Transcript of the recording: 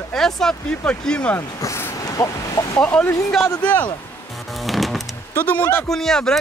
Essa pipa aqui, mano. Olha o gingado dela. Todo mundo tá com linha branca.